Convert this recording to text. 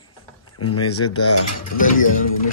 Un mese da Liana.